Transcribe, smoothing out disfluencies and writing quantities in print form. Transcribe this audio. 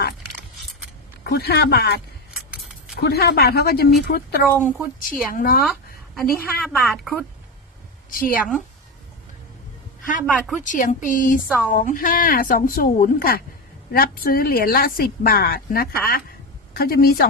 ท ครุฑ5 บาท ครุฑ5 บาทเขาก็จะมีครุฑตรงครุฑเฉียงเนาะอันนี้5 บาทครุฑ เฉียง5 บาทครุฑเฉียงปี2520ค่ะ รับซื้อเหรียญละ10 บาทนะคะเขาจะมีสอง